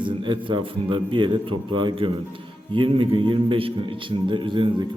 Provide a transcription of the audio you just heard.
Etrafında bir yere toprağa gömün. 20 gün 25 gün içinde üzerinizdeki